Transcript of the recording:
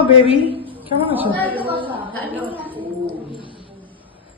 Baby, কেমন আছো?